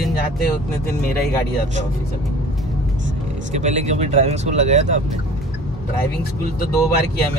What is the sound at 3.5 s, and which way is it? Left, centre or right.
Speech, centre.